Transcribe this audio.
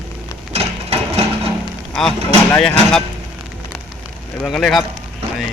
เอาประวัติระยะห่างครับ ไปเบิ่งกันเลยครับนี่